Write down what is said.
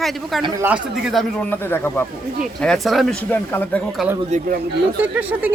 দিব, কারণ আমি লাস্টের দিকে আমি রন্নাতে দেখাবো আপু। জি, ঠিক। এছাড়া আমি শুধু কালার দেখাবো, কালারগুলো দেখবেন আপনি। প্রত্যেকটার সাথে।